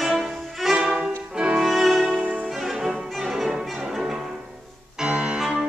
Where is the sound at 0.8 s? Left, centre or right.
Right.